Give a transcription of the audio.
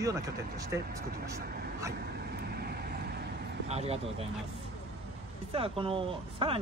要な拠点として作りました。はい。ありがとうございます。実はこのさらに。